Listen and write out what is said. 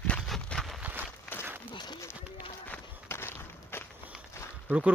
रुको।